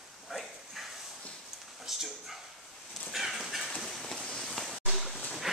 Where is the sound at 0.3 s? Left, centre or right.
Centre.